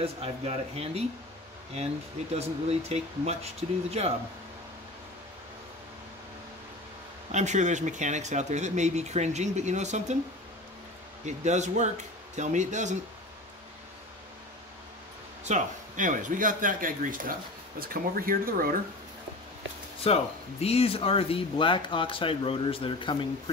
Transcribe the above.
I've got it handy, and it doesn't really take much to do the job. I'm sure there's mechanics out there that may be cringing, but you know something? It does work. Tell me it doesn't. So, anyways, we got that guy greased up. Let's come over here to the rotor. So, these are the black oxide rotors that are coming.